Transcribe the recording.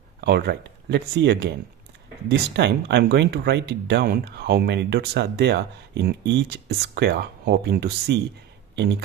Alright, let's see again. This time I'm going to write it down how many dots are there in each square, hoping to see any.